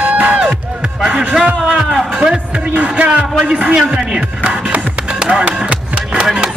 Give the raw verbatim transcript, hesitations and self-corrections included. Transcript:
Побежала быстренько аплодисментами. Давай, зови, зови.